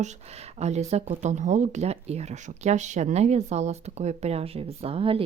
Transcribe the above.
Alize Cotton Gold для іграшок. Я ще не в'язала з такої пряжі взагалі.